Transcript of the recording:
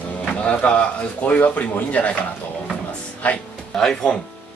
なかなかこういうアプリもいいんじゃないかなと思います。はい。iPhone。